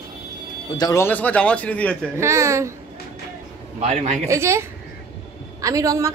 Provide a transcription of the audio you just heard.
রঙের সময় জামা ছিঁড়ে দিয়েছে। হ্যাঁ। বাইরে মাইকে। এই যে আমি রং।